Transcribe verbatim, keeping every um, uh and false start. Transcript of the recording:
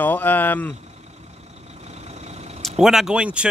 Um, when I go into